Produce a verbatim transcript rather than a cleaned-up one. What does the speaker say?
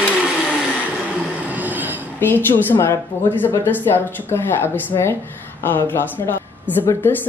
Peach juice हमारा बहुत ही ज़बरदस्त तैयार हो चुका है। अब इसमें ग्लास में डाल, ज़बरदस्त।